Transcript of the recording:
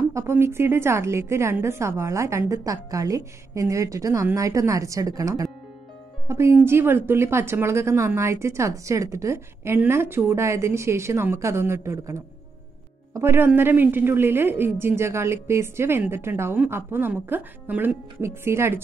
അപ്പോൾ മിക്സിയുടെ ജാറിലേക്ക് 2 സവാള, 2 തക്കാളി എന്നിവ ഇട്ടിട്ട് നന്നായിട്ടൊന്ന് അരച്ചെടുക്കണം. അപ്പോൾ ഇഞ്ചി, വെളുത്തുള്ളി, പച്ചമുളകൊക്കെ നന്നായിട്ട് ചതച്ചെടുത്തിട്ട് എണ്ണ ചൂടായതിന് ശേഷം നമുക്കതൊന്ന് ഇട്ട് കൊടുക്കണം. അപ്പോൾ ഒരു 1.5 മിനിറ്റിന്റെ ഉള്ളിൽ ginger garlic paste വെന്തിട്ടുണ്ടാവും. അപ്പോൾ നമ്മൾ മിക്സിയിൽ അടിച്ച്